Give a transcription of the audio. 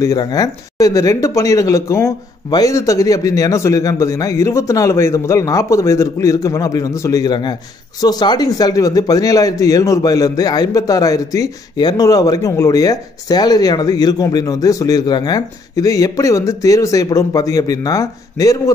சொல்லிக்கிறாங்க. இந்த ரெண்டு பணியிடங்களுக்கும் வயது தகுதி அப்படின்னு என்ன சொல்லியிருக்காங்கன்னு பார்த்தீங்கன்னா 24 வயது முதல் 40 வயதிற்குள் இருக்க வேணும் அப்படின்னு வந்து சொல்லியிருக்கிறாங்க. So starting salary வந்து 17,700 ரூபாயிலிருந்து 56,200 ரூபாய் வரைக்கும் உங்களுடைய சேலரியானது இருக்கும் அப்படின்னு வந்து சொல்லியிருக்கிறாங்க. இது எப்படி வந்து தேர்வு செய்யப்படும் பார்த்தீங்க அப்படின்னா நேர்முக